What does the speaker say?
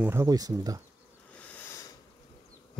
하고 있습니다.